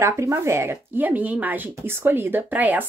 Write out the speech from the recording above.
Para a primavera. E a minha imagem escolhida para essa